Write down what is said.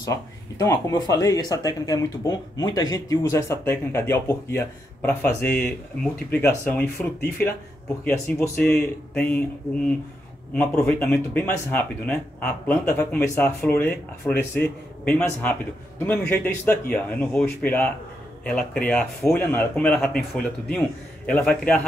Só. Então, ó, como eu falei, essa técnica é muito bom. Muita gente usa essa técnica de alporquia para fazer multiplicação em frutífera, porque assim você tem um aproveitamento bem mais rápido, né? A planta vai começar a florescer bem mais rápido. Do mesmo jeito é isso daqui, ó. Eu não vou esperar ela criar folha, nada. Como ela já tem folha tudinho, ela vai criar